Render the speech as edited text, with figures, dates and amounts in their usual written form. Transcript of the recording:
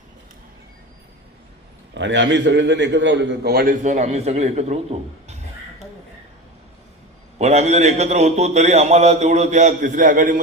आणि आम्ही सगळेजण एकत्र राहिलो. कवाडे सर, आम्ही सगळे एकत्र होतो. पण आम्ही जर एकत्र होतो तरी आम्हाला तेवढं त्या तिसऱ्या आघाडीमध्ये.